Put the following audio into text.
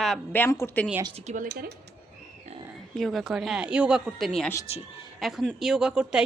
ব্যায়াম করতে নিয়ে আসছি, কি বলে এটারে? যোগা করে। হ্যাঁ, যোগা করতে নিয়ে আসছি। এখন যোগা করতে।